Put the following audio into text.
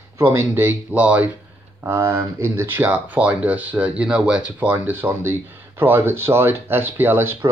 From Indy Live in the chat, find us. You know where to find us on the private side, SPLS Pro.